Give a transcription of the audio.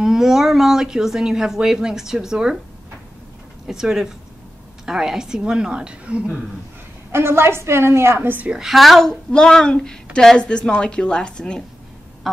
More molecules than you have wavelengths to absorb? It's sort of, all right, I see one nod. And the lifespan in the atmosphere. How long does this molecule last in the